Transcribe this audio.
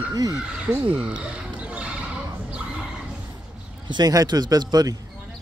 Eat. Boom. He's saying hi to his best buddy.